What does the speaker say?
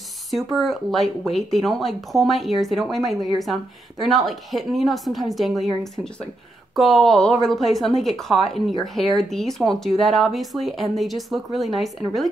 Super lightweight. They don't like pull my ears. They don't weigh my ears down. They're not like hitting, you know, sometimes dangly earrings can just like go all over the place and they get caught in your hair. These won't do that, obviously, and they just look really nice and really